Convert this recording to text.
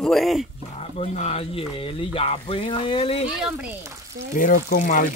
Pues. Ya, pues Nayeli, ya pues Nayeli. Sí, hombre. Pero con mal.